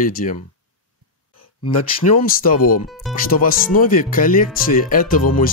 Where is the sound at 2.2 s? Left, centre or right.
Left.